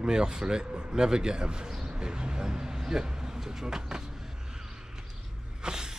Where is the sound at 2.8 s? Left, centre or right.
Centre.